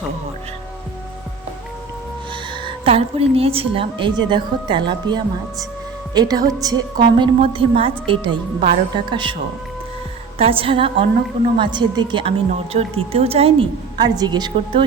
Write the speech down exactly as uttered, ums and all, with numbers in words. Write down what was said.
শহর। তারপরে নিয়েছিলাম এই যে দেখো তেলাপিয়া মাছ, এটা হচ্ছে কমের মধ্যে মাছ, এটাই বারো টাকা শ। তাছাড়া অন্য কোনো মাছের দিকে আমি নজর দিতেও যাইনি আর জিজ্ঞেস করতেও।